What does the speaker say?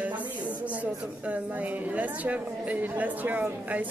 Sort of my last year of high.